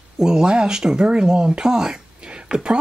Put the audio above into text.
will last a very long time. The